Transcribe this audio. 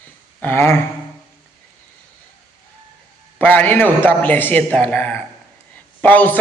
हा, पाणी नव्हतं आपल्या शेताला. पावसा.